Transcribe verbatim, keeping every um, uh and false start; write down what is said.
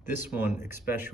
This one especially.